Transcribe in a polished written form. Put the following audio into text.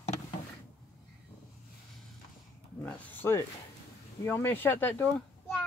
That's slick. You want me to shut that door? Yeah.